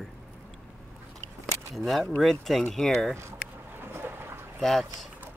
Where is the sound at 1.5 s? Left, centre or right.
Right.